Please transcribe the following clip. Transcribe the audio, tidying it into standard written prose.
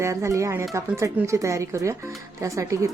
तयार झाली आहे आणि आता आपण चटणीची तयारी करूया. त्यासाठी घेतली.